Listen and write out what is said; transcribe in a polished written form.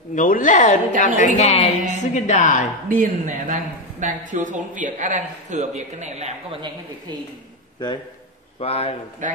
Ngủ lên cả ngày xuống cái đài. Điên này, đang thiếu thốn việc, đang thừa việc cái này làm có mà nhanh hơn việc thi. Đấy. Vai. Đang.